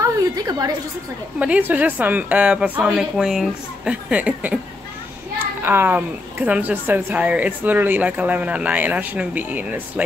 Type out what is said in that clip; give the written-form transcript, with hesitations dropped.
When you think about it, it just looks like it. But these were just some balsamic wings. Because I'm just so tired. It's literally like 11 at night and I shouldn't be eating this late.